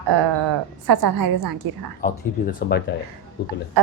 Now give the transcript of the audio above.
ภาษาไทยหรือภาษาอังกฤษคะ เอาที่พี่สบายใจพูดไปเลย